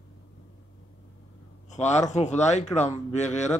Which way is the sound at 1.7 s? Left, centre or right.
Left.